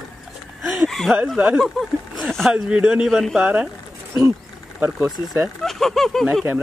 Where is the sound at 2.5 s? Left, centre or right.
Centre.